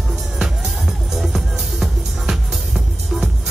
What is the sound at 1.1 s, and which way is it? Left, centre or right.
Music, centre.